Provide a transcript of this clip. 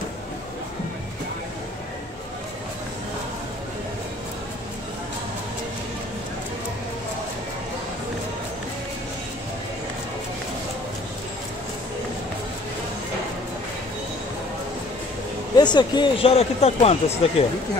Esse aqui, jaraqui, tá quanto esse daqui?